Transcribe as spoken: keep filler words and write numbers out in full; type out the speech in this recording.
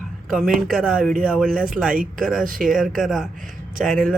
Comment करा, video आवडल्यास like करा, शेअर करा, चॅनलला.